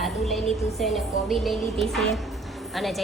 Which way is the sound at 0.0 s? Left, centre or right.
Centre.